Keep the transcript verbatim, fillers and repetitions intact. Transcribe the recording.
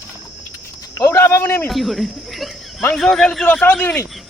ওটা পাবো নি আমি। মাংস খেলেছি, রসাও দিবনি।